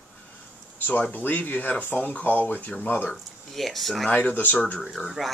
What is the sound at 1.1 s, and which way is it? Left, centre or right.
Speech, left.